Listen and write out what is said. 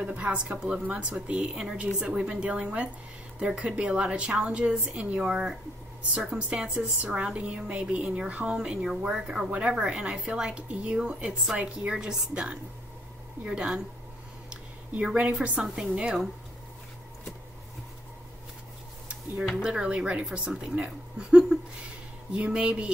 The past couple of months with the energies that we've been dealing with, there could be a lot of challenges in your circumstances surrounding you, maybe in your home, in your work, or whatever. And I feel like it's like you're just done. You're done. You're ready for something new. You're literally ready for something new. You may be